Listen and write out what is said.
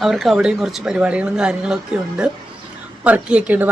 അവർക്ക് അവിടെയും കുറച്ച് പരിപാടികളും കാര്യങ്ങളൊക്കെ ഉണ്ട്, വർക്കിയൊക്കെ ഉണ്ട്.